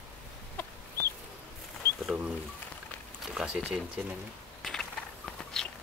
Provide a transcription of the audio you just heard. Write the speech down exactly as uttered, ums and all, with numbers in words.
Belum dikasih cincin ini.